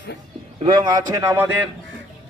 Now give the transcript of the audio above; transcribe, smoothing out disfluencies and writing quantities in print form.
এবং আছেন আমাদের।